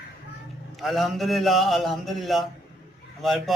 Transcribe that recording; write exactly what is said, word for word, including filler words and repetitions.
अल्हम्दुलिल्लाह अल्हम्दुलिल्लाह हमारे पास।